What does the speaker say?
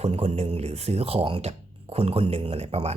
คนคนหนึ่งหรือซื้อของจากคนคนหนึ่งอะไรประมาณ